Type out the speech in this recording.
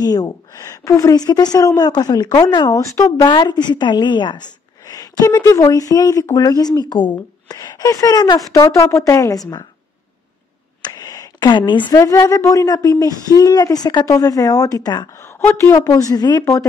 Που βρίσκεται σε ρωμαιοκαθολικό ναό στο Μπάρι της Ιταλίας και με τη βοήθεια ειδικού λογισμικού έφεραν αυτό το αποτέλεσμα. Κανείς βέβαια δεν μπορεί να πει με 1000% βεβαιότητα ότι οπωσδήποτε.